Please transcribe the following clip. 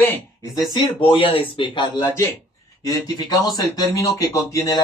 Es decir, voy a despejar la y. Identificamos el término que contiene la